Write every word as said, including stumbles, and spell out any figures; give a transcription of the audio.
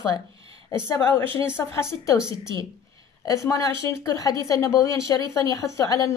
السبعة وعشرين صفحة ستة وستين. ثمانية وعشرين اذكر حديثا نبويا شريفا يحث على.